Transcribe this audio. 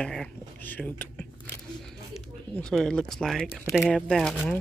Shoot. That's what it looks like. But they have that one.